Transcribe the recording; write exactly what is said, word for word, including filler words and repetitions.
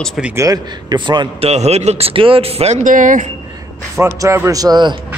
Looks pretty good. Your front uh, hood looks good. Fender, front driver's uh,